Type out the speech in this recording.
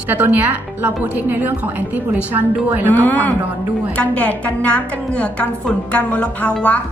แต่ตัวเนี้ยเรา protect ในเรื่องของ anti pollution ด้วย แล้วก็ความร้อนด้วย กันแดดกันน้ำกันเหงื่อกันฝุ่นกันมลภาวะ